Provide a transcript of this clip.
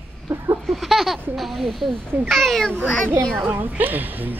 I love you.